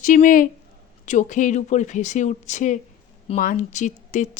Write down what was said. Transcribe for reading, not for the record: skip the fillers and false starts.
পশ্চিমে চোখের উপর ভেসে উঠছে মানচিত্রের।